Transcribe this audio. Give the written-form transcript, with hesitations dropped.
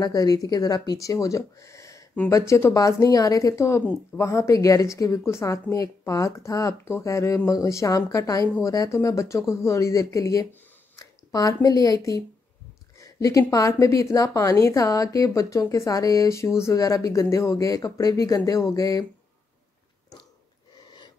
कर रही थी कि ज़रा पीछे हो जाओ, बच्चे तो बाज नहीं आ रहे थे। तो वहाँ पे गैरेज के बिल्कुल साथ में एक पार्क था। अब तो खैर शाम का टाइम हो रहा है तो मैं बच्चों को थोड़ी देर के लिए पार्क में ले आई थी, लेकिन पार्क में भी इतना पानी था कि बच्चों के सारे शूज़ वगैरह भी गंदे हो गए, कपड़े भी गंदे हो गए।